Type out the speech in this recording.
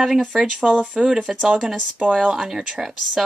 Having a fridge full of food if it's all going to spoil on your trips. So.